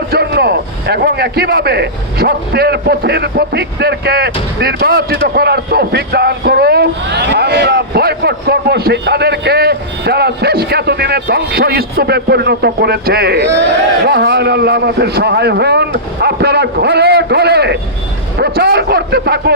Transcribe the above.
জন্য এবং একইভাবে সত্যের পথিকদেরকে নির্বাচিত করার তৌফিক দান করুক। আমরা বয়কট করব সেই তাদেরকে যারা দেশকে এতদিনে ধ্বংস স্তূপে পরিণত করেছে। মহান আল্লাহ আমাদের সহায় হন। আপনারা ঘরে ঘরে প্রচার করতে থাকুন।